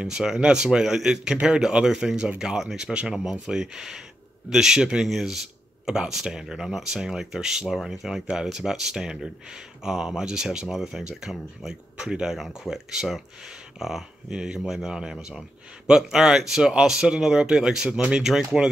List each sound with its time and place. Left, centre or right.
0.0 s speech: centre
18.2 s speech: centre